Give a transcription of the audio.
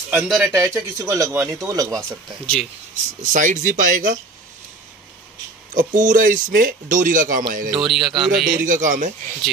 अंदर अटैच है, किसी को लगवानी तो वो लगवा सकता है जी। साइड जिप आएगा और पूरा इसमें डोरी का काम आएगा, डोरी का काम है, पूरा डोरी का काम है जी।